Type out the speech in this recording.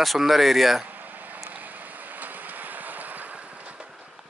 सुंदर एरिया है।